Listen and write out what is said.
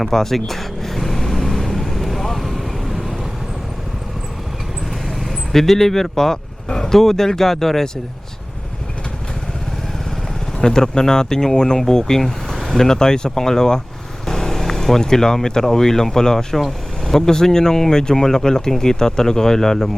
Ng Pasig. Di-deliver pa to Delgado Residence. Na-drop na natin yung unang booking. Doon na tayo sa pangalawa. 1 kilometer away lang pala siya. Pag gusto niyo ng medyo malaki-laking kita talaga kay Lalamove.